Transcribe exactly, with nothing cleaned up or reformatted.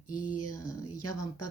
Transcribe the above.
І я вам так.